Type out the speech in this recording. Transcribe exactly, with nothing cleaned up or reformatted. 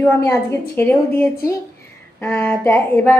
আমি আজকে ছেড়েও দিয়েছি। তা এবার।